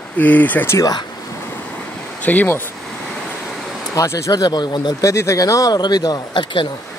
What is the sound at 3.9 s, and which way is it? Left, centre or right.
Speech, left.